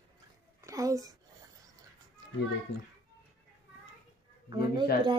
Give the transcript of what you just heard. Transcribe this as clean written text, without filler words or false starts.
Price ये देख लें, ये भी शायद।